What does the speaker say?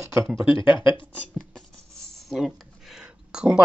Блядь, сука.